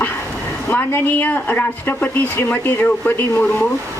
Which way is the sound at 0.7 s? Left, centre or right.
Left.